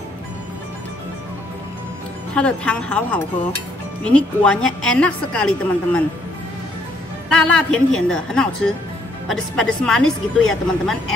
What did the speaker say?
它的汤好好喝， Ini kuahnya enak sekali teman-teman. 辣辣甜甜的，很好吃，pedas-pedas manis gitu ya teman-teman.